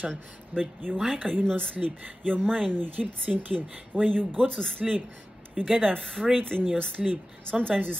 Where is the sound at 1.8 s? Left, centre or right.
Right.